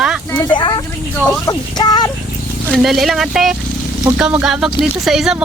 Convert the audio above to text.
Hindi ah. Pagkan. Ang dali lang, ate. Huwag ka mag-abak dito sa isa.